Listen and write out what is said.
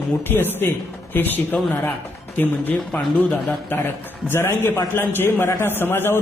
मोठी असते हे शिकवणारा ते म्हणजे पांडुदादा तारक. जरांगे पाटलांचे मराठा समाजावर.